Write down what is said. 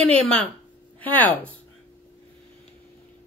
In my house.